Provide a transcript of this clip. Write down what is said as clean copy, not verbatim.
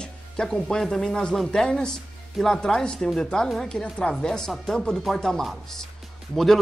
Que acompanha também nas lanternas. E lá atrás tem um detalhe, né, que ele atravessa a tampa do porta-malas. O modelo